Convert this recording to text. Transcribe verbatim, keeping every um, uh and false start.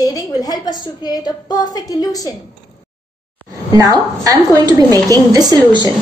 Shading will help us to create a perfect illusion. Now I'm going to be making this illusion.